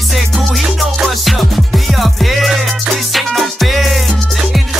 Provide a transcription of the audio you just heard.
Said cool, he know what's up. We up here, this ain't no fair. The industry.